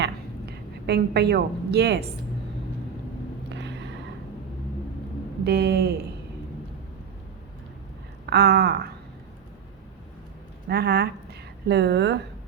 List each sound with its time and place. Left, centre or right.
0.9 s a woman's voice: right
3.5 s a sound: right
5.5 s speech: right
8.3 s speech: right
10.7 s a woman's voice: right